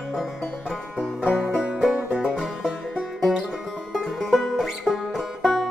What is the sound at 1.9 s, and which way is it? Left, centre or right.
Music, centre.